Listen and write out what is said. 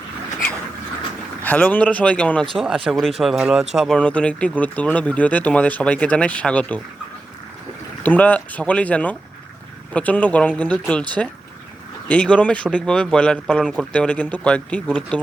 Hello বন্ধুরা, সবাই কেমন আছো? আশা করি সবাই ভালো আছো। আবার নতুন একটি গুরুত্বপূর্ণ ভিডিওতে তোমাদের সবাইকে জানাই স্বাগত। তোমরা সকলেই জানো প্রচণ্ড গরম কিন্তু চলছে। এই গরমে সঠিকভাবে ব্রয়লার পালন করতে হলে কিন্তু কয়েকটি গুরুত্বপূর্ণ।